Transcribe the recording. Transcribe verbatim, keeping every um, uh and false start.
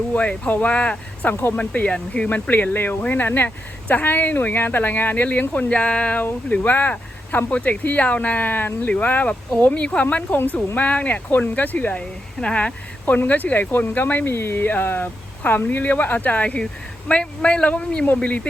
ด้วย เพราะว่าสังคมมันเปลี่ยนคือมันเปลี่ยนเร็วเพราะฉะนั้นเนี่ยจะให้หน่วยงานแต่ละงานเนี่ยเลี้ยงคนยาว หรือว่าทำโปรเจกต์ที่ยาวนาน หรือว่าแบบโอ้มีความมั่นคงสูงมากเนี่ยคนก็เฉื่อยนะคะคนก็เฉื่อยคนก็ไม่มีเอ่อความที่เรียกว่า agile คือไม่ไม่เราก็ไม่มี mobility.